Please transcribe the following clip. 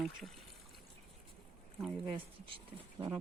Має вистачити. Зараз.